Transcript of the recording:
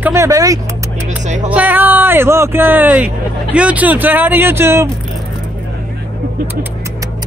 Come here, baby. Say hello. Say hi, Loki. YouTube, say hi to YouTube.